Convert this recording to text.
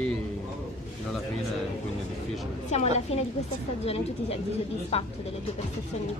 Fino alla fine, quindi è difficile. Siamo alla fine di questa stagione, tu ti senti soddisfatto delle tue prestazioni di